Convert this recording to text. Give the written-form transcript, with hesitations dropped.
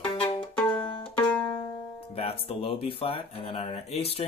That's the low B flat. And then on our A string,